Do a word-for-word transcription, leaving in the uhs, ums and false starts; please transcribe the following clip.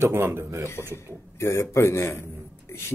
着なんだよね、やっぱちょっと。いや、やっぱりね、